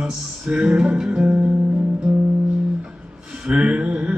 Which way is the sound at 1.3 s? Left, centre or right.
Right.